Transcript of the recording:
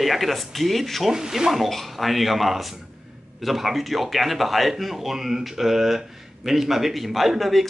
Jacke, das geht schon immer noch einigermaßen. Deshalb habe ich die auch gerne behalten und wenn ich mal wirklich im Wald unterwegs